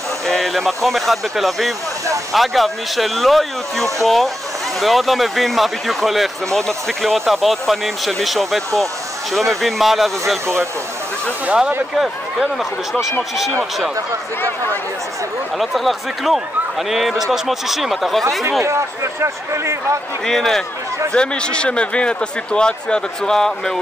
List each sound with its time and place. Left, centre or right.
0.3 s speech: centre
11.9 s speech: centre
15.6 s speech: centre
18.6 s speech: right
20.2 s a man's voice: centre